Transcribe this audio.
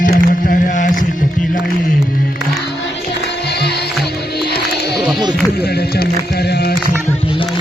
म्हाताऱ्या शेकोटीला ये रे, गड्याच्या म्हाताऱ्या शेकोटीला.